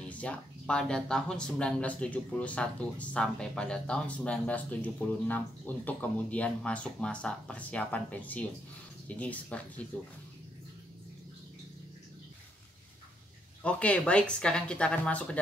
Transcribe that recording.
Indonesia pada tahun 1971 sampai pada tahun 1976 untuk kemudian masuk masa persiapan pensiun. Jadi seperti itu. Oke, baik, sekarang kita akan masuk ke